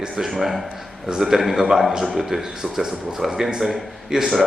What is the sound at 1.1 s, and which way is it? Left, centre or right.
A man's voice, centre.